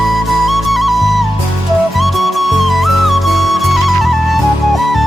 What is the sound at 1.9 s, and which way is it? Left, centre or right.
Music, centre.